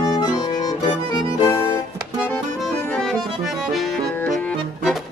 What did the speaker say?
(no speech)